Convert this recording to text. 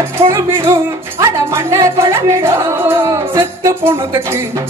குழம்பிடும், அட மண்டை குழம்பிடும். செத்து போனதுக்கு.